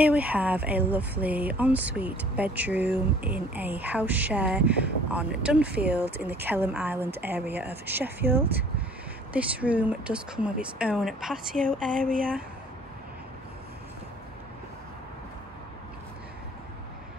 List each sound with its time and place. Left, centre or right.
0.0 s speech: centre
12.0 s speech: right